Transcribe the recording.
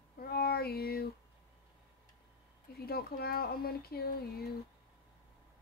Where are you? If you don't come out, I'm gonna kill you.